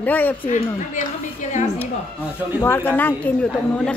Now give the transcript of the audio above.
เด้อ FC นุ่น นักเรียนเขามีกีฬาสีบอก บอสก็นั่งกินอยู่ตรงนู้นนะ